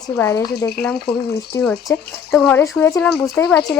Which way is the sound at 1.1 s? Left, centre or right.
Left.